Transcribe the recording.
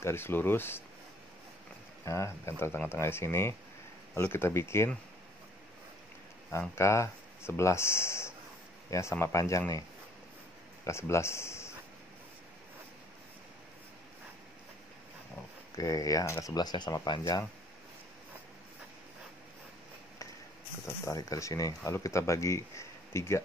Garis lurus ya, di antara tengah-tengah di sini. Lalu kita bikin angka 11 ya, sama panjang nih. Angka 11. Oke ya, angka 11 ya, sama panjang. Kita tarik garis ini, lalu kita bagi 3.